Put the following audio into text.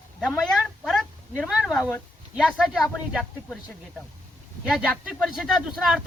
धम्मयान परत निर्माण व्हावं यासाठी आपण ही जागतिक परिषद घेत आहोत. या जागतिक परिषदेचा दुसरा अर्थ.